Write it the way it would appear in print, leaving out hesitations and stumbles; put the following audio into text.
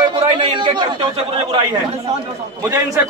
बुराई नहीं, इनके कृत्यों से मुझे बुराई है। मुझे इनसे।